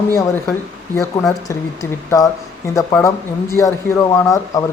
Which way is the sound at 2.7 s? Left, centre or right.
Centre.